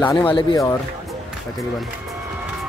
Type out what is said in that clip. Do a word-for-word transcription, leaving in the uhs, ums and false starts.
लाने वाले भी और तकरीबन।